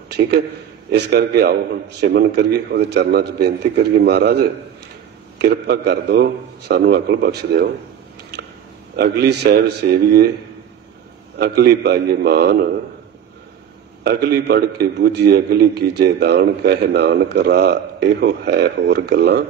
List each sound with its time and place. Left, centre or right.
0.9 s a man's voice: right
8.9 s a man's voice: right
11.3 s a man's voice: right
14.0 s a man's voice: right